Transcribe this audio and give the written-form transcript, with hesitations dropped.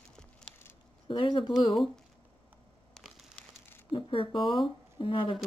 So there's a blue, a purple, another blue.